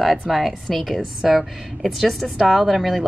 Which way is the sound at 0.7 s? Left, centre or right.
Centre.